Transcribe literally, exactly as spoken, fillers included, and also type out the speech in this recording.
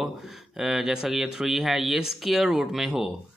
जैसा कि ये थ्री है, ये स्क्वायर रूट में हो।